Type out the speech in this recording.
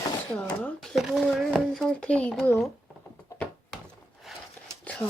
자, 개봉을 한 상태이고요. 자,